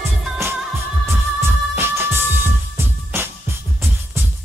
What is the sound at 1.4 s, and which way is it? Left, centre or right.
Music, right.